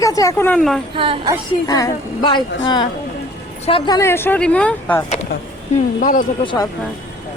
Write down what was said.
আছে, এখন আর নয়। হ্যাঁ, আসছি। হ্যাঁ, বাই। হ্যাঁ, সাবধানে এসো রিমো। হ্যাঁ। ভালো থেকো সব। হ্যাঁ।